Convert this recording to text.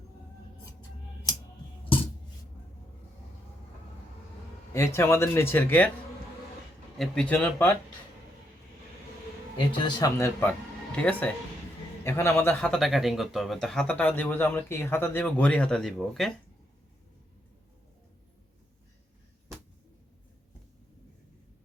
এই হচ্ছে আমাদের নিচের গেট, এর পিছনের পার্ট, এই হচ্ছে সামনের পার্ট, ঠিক আছে। এখন আমাদের হাতাটা কাটিং করতে হবে। তো হাতাটা দিব যে আমরা কি হাতা দিব, ঘড়ি হাতা দিব, ওকে।